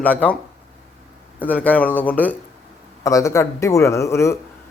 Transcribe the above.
ഉണ്ടാക്കാം. തൽക്കാലം വളർന്നുകൊണ്ട് അതായത് ഇതൊക്കെ അടിപൊളിയാണ്. ഒരു.